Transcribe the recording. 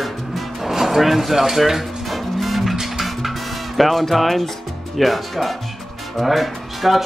Friends out there. Ballantine's? Yeah. Scotch. All right. Scotch.